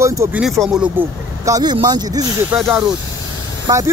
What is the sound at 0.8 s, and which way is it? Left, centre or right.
Speech, centre.